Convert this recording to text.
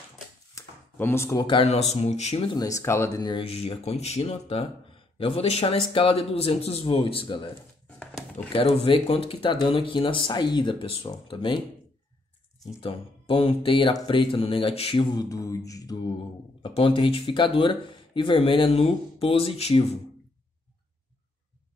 Vamos colocar nosso multímetro na escala de energia contínua, tá? Eu vou deixar na escala de 200 volts, galera. Eu quero ver quanto que tá dando aqui na saída, pessoal, tá bem? Então, ponteira preta no negativo da ponta retificadora e vermelha no positivo.